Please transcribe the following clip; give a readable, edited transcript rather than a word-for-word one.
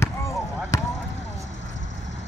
Oh.